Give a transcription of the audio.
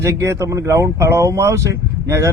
જગ્યાએ તમને ગ્રાઉન્ડ ફાળવવામાં આવશે ત્યાં.